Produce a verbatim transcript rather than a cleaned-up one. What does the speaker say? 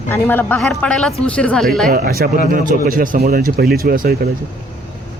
आणि मला बाहेर पडायलाच उशीर झालेला आहे. अशा पद्धतीने चौकशीला समोर जाण्याची पहिलीच वेळ असावी कदाचित.